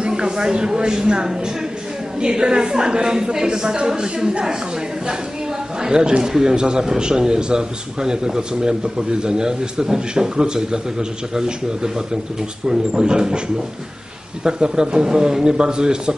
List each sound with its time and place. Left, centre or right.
0.2 s speech: right
5.8 s speech: right
14.4 s speech: right